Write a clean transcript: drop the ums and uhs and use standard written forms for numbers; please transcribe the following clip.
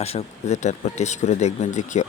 আশা করি তারপর টেস্ট করে দেখবেন যে কি।